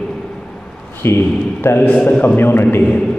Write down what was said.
He tells the community.